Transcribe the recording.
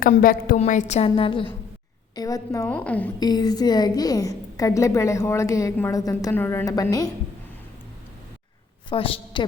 Welcome back to my channel. ಇವತ್ತು ನಾವು ಈಸಿಯಾಗಿ ಕಡಲೆಬೇಳೆ ಹೋಳಿಗೆ ಹೇಗೆ ಮಾಡೋದಂತ ನೋಡೋಣ ಬನ್ನಿ. ಫಸ್ಟ್.